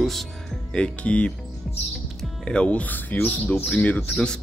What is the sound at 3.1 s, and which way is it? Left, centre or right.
Speech, left.